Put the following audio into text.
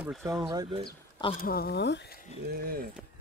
Number right, babe? Uh-huh. Yeah.